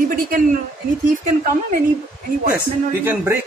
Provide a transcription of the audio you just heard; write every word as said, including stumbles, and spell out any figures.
Anybody can, any thief can come, any any watchman or Yes, he can break.